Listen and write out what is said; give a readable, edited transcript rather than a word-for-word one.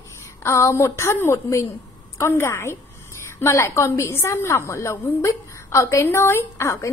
Một thân một mình, con gái, mà lại còn bị giam lỏng ở lầu Ngưng Bích, ở cái nơi.